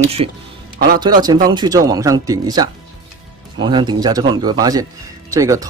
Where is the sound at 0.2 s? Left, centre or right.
Right.